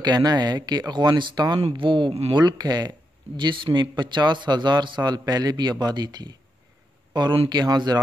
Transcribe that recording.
कहना है कि अफ़गानिस्तान वो मुल्क है जिसमें 50,000 साल पहले भी आबादी थी और उनके यहाँ।